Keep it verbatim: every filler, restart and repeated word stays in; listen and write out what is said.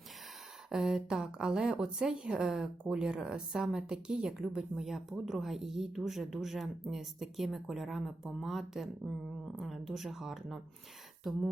Е, Так, але оцей е, колір саме такий, як любить моя подруга, і їй дуже-дуже з такими кольорами помад дуже гарно. Тому